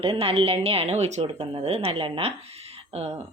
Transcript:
നല്ലെണ്ണയാണ് ഒഴിച്ചു കൊടുക്കുന്നത്. നല്ലെണ്ണ.